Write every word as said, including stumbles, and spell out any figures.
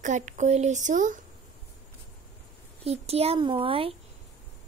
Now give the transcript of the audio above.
কাট কৰি লৈছোঁ। এতিয়া মই।